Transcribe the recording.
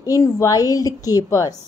In wild capers.